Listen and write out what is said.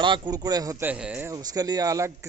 बड़ा कुरकुरे होते हैं उसके लिए अलग।